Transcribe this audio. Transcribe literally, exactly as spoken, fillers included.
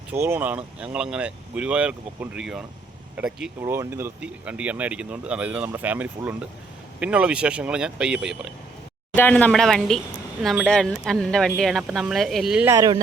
ചോറൂണാണ്. ഞങ്ങളങ്ങനെ ഗുരുവായൂർക്ക് പൊയ്ക്കൊണ്ടിരിക്കുകയാണ്. ഇടയ്ക്ക് ഇവിടെ വണ്ടി നിർത്തി വണ്ടി എണ്ണ അടിക്കുന്നുണ്ട്. ഇതിൽ നമ്മുടെ ഫാമിലി ഫുള്ളുണ്ട്. പിന്നുള്ള വിശേഷങ്ങൾ ഞാൻ പയ്യെ പയ്യെ പറയാം. ഇതാണ് നമ്മുടെ വണ്ടി, നമ്മുടെ അണ്ണ- അണ്ണന്റെ വണ്ടിയാണ്. അപ്പോൾ നമ്മൾ എല്ലാവരും ഉണ്ട്.